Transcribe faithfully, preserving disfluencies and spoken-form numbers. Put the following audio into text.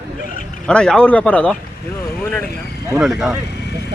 ಅಣ್ಣ, ಯಾವ ಊರು ವ್ಯಾಪಾರ ಅದು? ಹೂನಳ್ಳಿಗಾ?